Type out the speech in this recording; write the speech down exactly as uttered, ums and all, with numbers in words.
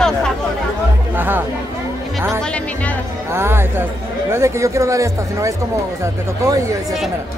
Los sabores. Ajá. Y me tocó la envinada. Ah, esa es. No es de que yo quiero dar esta, sino es como, o sea, te tocó y es esa mera.